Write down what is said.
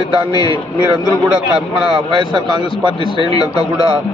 దాన్ని మీరందరూ కూడా మన వైఎస్ఆర్ కాంగ్రెస్ పార్టీ శ్రేణులంతా కూడా.